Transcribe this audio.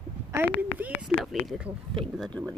I'm in these lovely little things. I don't know whether